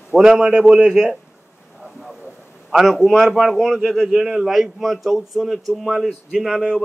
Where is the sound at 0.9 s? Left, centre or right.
Centre.